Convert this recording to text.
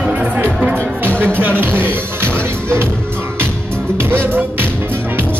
De karate.